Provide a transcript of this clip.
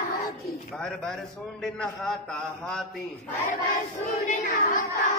हाथी। भर भर सूंड नहाता हाथी। भर भर सूंड नहाता।